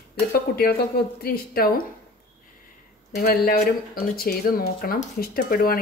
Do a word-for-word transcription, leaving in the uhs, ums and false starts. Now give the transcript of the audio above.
ഇതിപ്പോൾ കുട്ടികൾക്കൊക്കെ ഒത്തിരി ഇഷ്ടമാവും. നിങ്ങളെല്ലാവരും ഒന്ന് ചെയ്ത് നോക്കണം. ഇഷ്ടപ്പെടുവാണെങ്കിൽ.